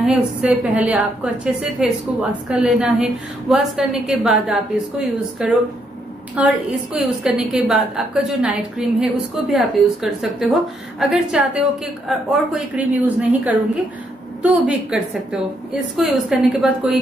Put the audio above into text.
है उससे पहले आपको अच्छे से फेस को वॉश कर लेना है। वॉश करने के बाद आप इसको यूज करो और इसको यूज करने के बाद आपका जो नाइट क्रीम है उसको भी आप यूज कर सकते हो। अगर चाहते हो कि और कोई क्रीम यूज नहीं करूंगी तो भी कर सकते हो। इसको यूज करने के बाद कोई